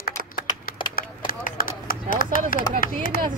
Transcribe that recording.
Ja, so traktieren, also.